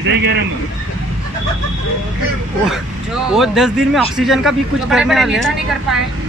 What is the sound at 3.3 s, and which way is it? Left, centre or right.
Speech, centre.